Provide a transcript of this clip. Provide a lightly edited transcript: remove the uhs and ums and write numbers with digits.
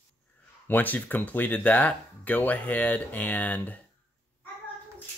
Once you've completed that, go ahead and